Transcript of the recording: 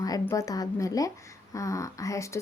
Head Baat ಆದಮೇಲೆ ಎಷ್ಟು.